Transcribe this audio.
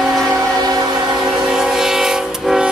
(no speech)